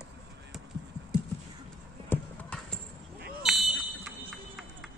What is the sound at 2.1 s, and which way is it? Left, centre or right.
Clip-clop, centre.